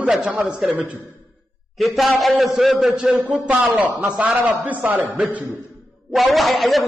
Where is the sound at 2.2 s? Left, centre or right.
Centre.